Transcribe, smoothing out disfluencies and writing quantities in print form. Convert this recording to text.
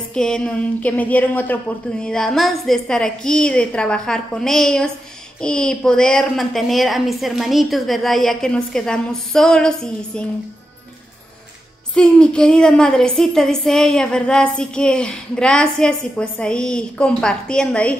Que me dieron otra oportunidad más de estar aquí, de trabajar con ellos y poder mantener a mis hermanitos, ¿verdad? Ya que nos quedamos solos y sin mi querida madrecita, dice ella, ¿verdad? Así que gracias y pues ahí compartiendo ahí.